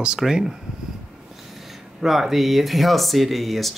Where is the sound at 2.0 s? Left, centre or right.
Centre.